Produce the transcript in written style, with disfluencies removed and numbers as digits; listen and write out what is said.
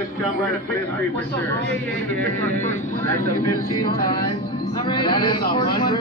Mystery for sure. Yeah. That's a 15 times. That is 100.